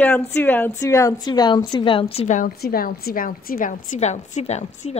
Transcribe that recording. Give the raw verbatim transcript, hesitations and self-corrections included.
Bouncy, bouncy, bouncy, bouncy, bouncy, bouncy, bouncy, bouncy, bouncy, bouncy, bouncy.